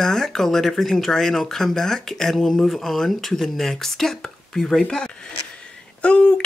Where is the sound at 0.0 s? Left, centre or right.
Centre.